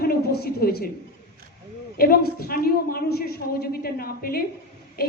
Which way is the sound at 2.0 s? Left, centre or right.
Left.